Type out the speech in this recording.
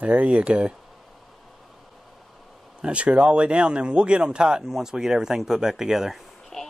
There you go. That's screwed all the way down. Then we'll get them tightened once we get everything put back together. Okay.